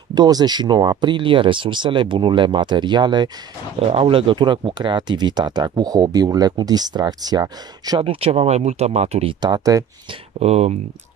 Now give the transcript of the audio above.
29 aprilie, resursele, bunurile materiale au legătură cu creativitatea, cu hobby-urile, cu distracția și aduc ceva mai multă maturitate.